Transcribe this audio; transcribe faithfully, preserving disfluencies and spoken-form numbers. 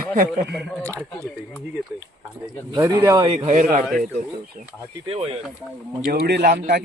बारकी घेतोय मी, ही घेतोय कांद्याची. घरी द्यावा एक हयर काढता येतो. हा, तिथे वय. जेवढी लांब टाकी.